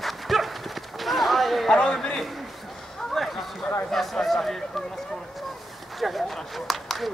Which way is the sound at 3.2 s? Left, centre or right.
Centre.